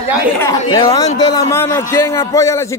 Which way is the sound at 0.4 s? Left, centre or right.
Centre.